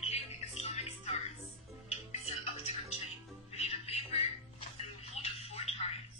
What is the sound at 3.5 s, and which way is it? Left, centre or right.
Music, centre.